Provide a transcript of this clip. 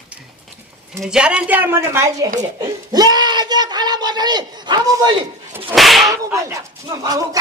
જ્યારે ને ત્યારે મને મારી લે. લે, જો કાળા મોટડી હામું બોલી, હામું બોલી. હું.